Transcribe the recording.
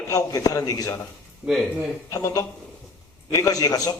알파하고 베타라는 얘기잖아. 네. 네. 한 번 더? 여기까지 이해 갔어?